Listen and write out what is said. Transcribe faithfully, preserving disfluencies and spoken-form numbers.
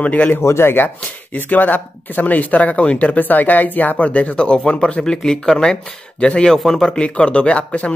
Automatically हो जाएगा। इसके बाद आपके सामने इस तरह का कोई इंटरफेस आएगा। गाइस यहाँ पर देख सकते हो ओपन पर सिंपली क्लिक करना है। जैसे ये ओपन पर क्लिक कर दोगे आपके सामने।